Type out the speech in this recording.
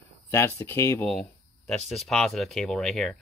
That's the cable. That's this positive cable right here.